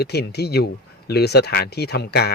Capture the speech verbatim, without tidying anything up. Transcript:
ถิ่นที่อยู่ หรือสถานที่ทำการ